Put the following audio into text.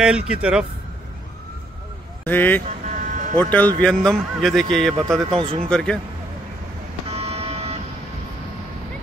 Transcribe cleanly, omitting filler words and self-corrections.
की तरफ है होटल वियंदम। ये देखिए, ये बता देता हूँ जूम करके।